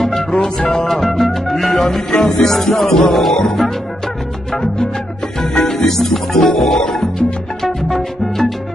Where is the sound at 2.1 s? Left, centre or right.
Centre.